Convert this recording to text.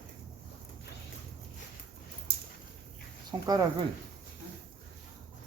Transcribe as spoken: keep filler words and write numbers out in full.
손가락을.